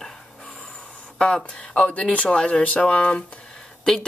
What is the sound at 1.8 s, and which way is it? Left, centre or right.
Speech, left.